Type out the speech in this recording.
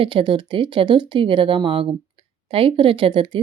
சதுர்த்தி சதுர்த்தி விரதம் ஆகும். தைப்பிர சதுர்த்தி.